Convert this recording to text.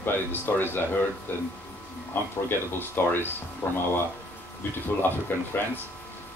By the stories I heard and unforgettable stories from our beautiful African friends.